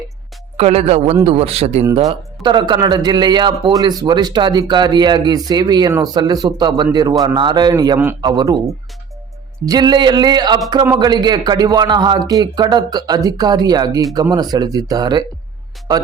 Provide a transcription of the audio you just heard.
ಕಳೆದ ಒಂದು ವರ್ಷದಿಂದ ಉತ್ತರ ಕನ್ನಡ ಜಿಲ್ಲೆಯ ಪೊಲೀಸ್ ವರಿಷ್ಠಾಧಿಕಾರಿಯಾಗಿ ಸೇವೆಯನ್ನು ಸಲ್ಲಿಸುತ್ತಾ ಬಂದಿರುವ ನಾರಾಯಣ್ ಎಂ ಅವರು ಜಿಲ್ಲೆಯಲ್ಲಿ ಅಕ್ರಮಗಳಿಗೆ ಕಡಿವಾಣ ಹಾಕಿ ಖಡಕ್ ಅಧಿಕಾರಿಯಾಗಿ ಗಮನ ಸೆಳೆದಿದ್ದಾರೆ.